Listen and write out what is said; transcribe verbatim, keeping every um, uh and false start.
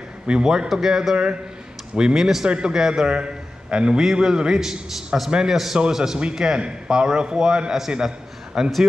We work together, we minister together, and we will reach as many as souls as we can. Power of one, as in uh, until